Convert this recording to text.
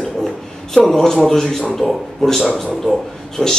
とこに。そしたら中島俊之さんと森下愛子さんとその